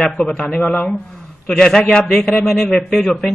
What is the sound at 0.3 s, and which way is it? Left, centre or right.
Speech, centre.